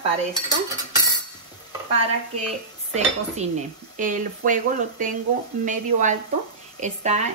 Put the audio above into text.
Para esto, para que se cocine. El fuego lo tengo medio alto, está